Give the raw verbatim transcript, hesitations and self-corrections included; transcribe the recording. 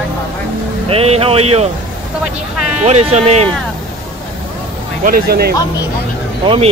Hey, how are you? สวัสดีค่ะ What is your name? What is your name? Omi, Omi. Omi.